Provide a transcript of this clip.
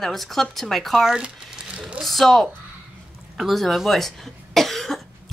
That was clipped to my card. So, I'm losing my voice.